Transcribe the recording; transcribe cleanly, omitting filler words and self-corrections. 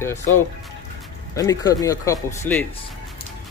There. So let me cut me a couple slits.